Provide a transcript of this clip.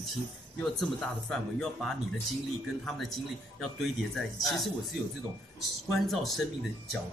轻，又要这么大的范围，又要把你的经历跟他们的经历要堆叠在一起。其实我是有这种关照生命的角。